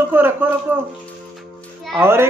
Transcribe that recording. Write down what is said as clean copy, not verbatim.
रखो रखो रखो। और।